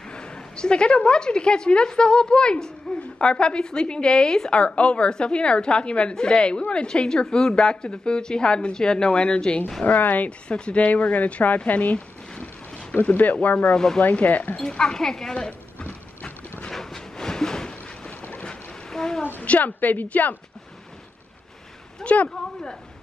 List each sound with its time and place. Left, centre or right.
0.1 s a woman's voice: left
9.8 s a woman's voice: left
10.5 s a woman's voice: left
13.7 s speech: centre
14.2 s a woman's voice: left
14.6 s speech: centre
15.8 s horse: left
16.7 s a sound: centre
19.4 s a woman's voice: left
22.0 s speech: left
22.3 s speech: centre